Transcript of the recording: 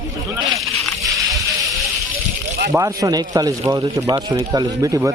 1241 ભાવ થયો છે, 1241 બીટી.